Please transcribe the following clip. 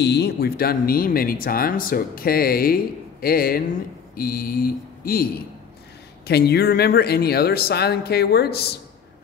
We've done knee many times, so K, N, E, E. Can you remember any other silent K words?